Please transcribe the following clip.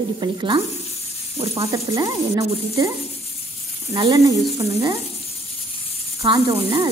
Ready பண்ணிக்கலாம். ஒரு பாத்திரத்தில் எண்ணெய் ஊற்றிட்டு நல்லெண்ணெய் யூஸ் பண்ணுங்கள். காஞ்ச உடனே.